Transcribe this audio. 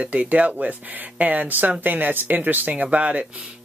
That they dealt with. And something that's interesting about it.